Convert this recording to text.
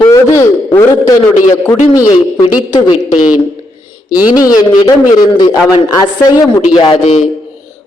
இப்போது ஒருத்தனுடைய குடுமியை பிடித்து விட்டேன். இனி என்னிடமிருந்து அவன் அசைய முடியாது.